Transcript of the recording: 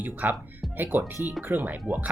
อยู่ครับ ให้กดที่เครื่องหมายบวกครับ